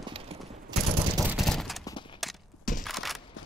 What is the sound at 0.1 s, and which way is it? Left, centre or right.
Clip-clop, centre.